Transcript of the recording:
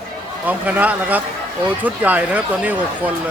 พร้อมคณะนะครับ โอ้ชุดใหญ่นะครับตอนนี้6คนเลย